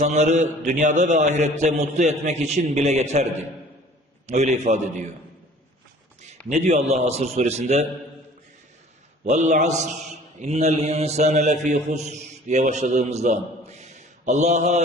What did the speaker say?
İnsanları dünyada ve ahirette mutlu etmek için bile yeterdi. Öyle ifade ediyor. Ne diyor Allah Asr suresinde? Vel asr innel insane lefî husr diye başladığımızda Allah'a